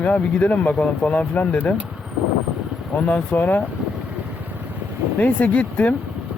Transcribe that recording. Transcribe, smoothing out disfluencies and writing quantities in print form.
Ya bir gidelim bakalım falan filan dedim. Ondan sonra neyse gittim.